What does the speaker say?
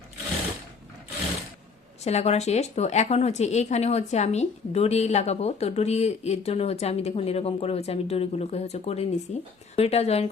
সেলাই করা শেষ। তো এখন হচ্ছে এইখানে হচ্ছে আমি ডরি লাগাবো। তো ডরি এর জন্য হচ্ছে আমি দেখুন এরকম করে হচ্ছে আমি ডরিগুলোকে হচ্ছে করে নিছি। ডরিটা জয়েন।